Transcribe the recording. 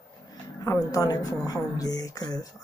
I haven't done it for a whole year because